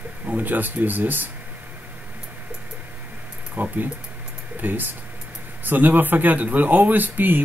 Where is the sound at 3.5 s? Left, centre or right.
Right.